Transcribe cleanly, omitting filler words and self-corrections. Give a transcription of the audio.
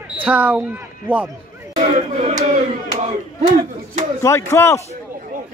Town 1. Great cross.